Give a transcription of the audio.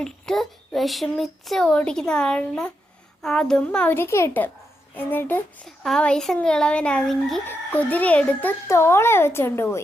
വിഷമിച്ച് ഓടിക്കുന്നതാണ് അതും അവർ കേട്ട്. എന്നിട്ട് ആ വയസ്സൻ കിളവനാണെങ്കിൽ കുതിരയെടുത്ത് തോളെ വെച്ചോണ്ട് പോയി.